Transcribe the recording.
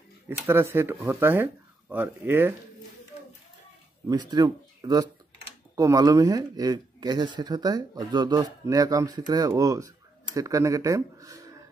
इस तरह सेट होता है। और ये मिस्त्री दोस्त को मालूम ही है ये कैसे सेट होता है। और जो दोस्त नया काम सीख रहे हैं वो सेट करने के टाइम।